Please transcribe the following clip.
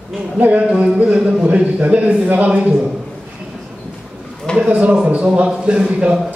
Annaga dowladnimada dhan waxay jirtaa 60kii meeqaa laga joogaa? Waa 60 sano oo kale soo maha, 60kii kale.